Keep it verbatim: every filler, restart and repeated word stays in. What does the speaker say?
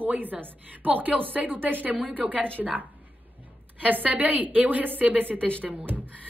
Coisas, porque eu sei do testemunho que eu quero te dar. Recebe aí, eu recebo esse testemunho.